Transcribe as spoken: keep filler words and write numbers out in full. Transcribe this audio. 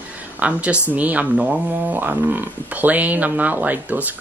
I'm just me. I'm normal. I'm plain. I'm not like those.